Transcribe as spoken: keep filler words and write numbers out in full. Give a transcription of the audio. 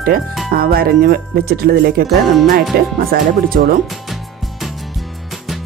ആ വരഞ്ഞ് വെച്ചിട്ടുള്ളതിലേക്കൊക്കെ നന്നായിട്ട് മസാല പിടിച്ചോളും.